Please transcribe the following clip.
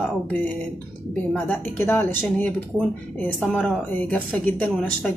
أو بمدق كده، علشان هي بتكون ثمره جافة جدا وناشفه.